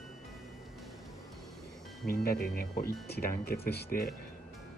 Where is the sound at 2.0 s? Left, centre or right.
Left.